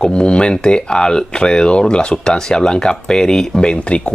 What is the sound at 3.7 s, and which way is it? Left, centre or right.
Speech, left.